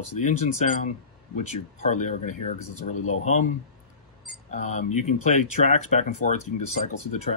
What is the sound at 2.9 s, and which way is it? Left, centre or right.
Speech, left.